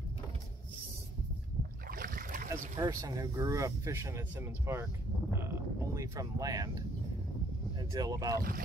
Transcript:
As a person who grew up fishing at Simmons Park, only from land until about